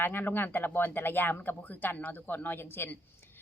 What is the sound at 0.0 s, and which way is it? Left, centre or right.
Speech, left.